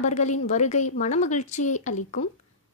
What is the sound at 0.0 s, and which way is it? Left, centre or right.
A woman's voice, left.